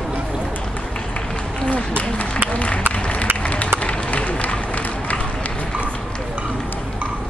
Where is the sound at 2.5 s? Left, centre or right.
Left.